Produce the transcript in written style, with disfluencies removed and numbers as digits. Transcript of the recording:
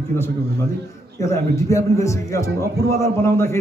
किन सक्यो भन्दा यसलाई हामीले डिपिआर पनि गरिसकेका छौँ। अब पूर्वाधार बनाउँदाखेरि।